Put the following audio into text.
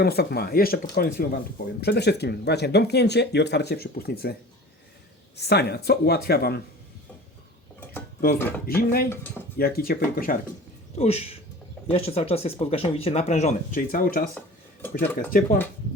Termostat ma? Jeszcze pod koniec filmu Wam tu powiem. Przede wszystkim właśnie domknięcie i otwarcie przepustnicy ssania, co ułatwia Wam rozruch zimnej, jak i ciepłej kosiarki. Tu już jeszcze cały czas jest po zgaszeniu, widzicie, naprężony, czyli cały czas kosiarka jest ciepła.